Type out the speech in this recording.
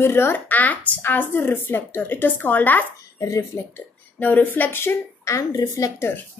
Mirror acts as the reflector. It is called as reflector. Now reflection and reflector.